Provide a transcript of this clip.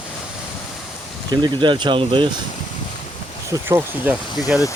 Şimdi Güzelçamlı'dayız. Su çok sıcak. Bir kere.